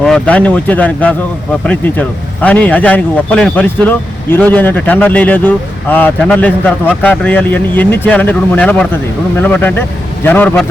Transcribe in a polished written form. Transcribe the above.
ధాన్యం వచ్చేదానికి కోసం ప్రయత్నించారు. కానీ అది ఆయనకు ఒప్పలేని పరిస్థితులు. ఈరోజు ఏంటంటే టెండర్లు వేయలేదు. ఆ టెండర్లు వేసిన తర్వాత వర్క్ ఆర్డర్ వేయాలి. ఇవన్నీ చేయాలంటే 2-3 నెలలు పడుతుంది. 2-3 నెలలు పడుతుంది అంటే జనవరి పడుతుంది.